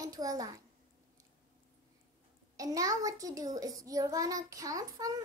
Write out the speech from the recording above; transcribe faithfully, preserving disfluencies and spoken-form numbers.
To a line. And now what you do is you're gonna count from